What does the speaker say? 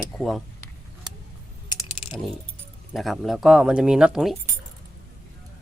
ควง อันนี้ นะครับ แล้วก็มันจะมีน็อตตรงนี้